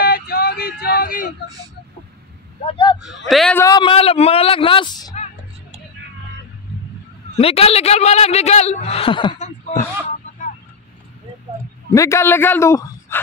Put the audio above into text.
तेज हो मलक नस, निकल निकल मलक निकल निकल निकल तू।